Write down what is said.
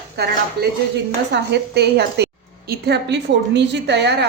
कारण आपले जे जिन्नस आहेत ते ह्या ते इथे आपली फोडणी जी तयार.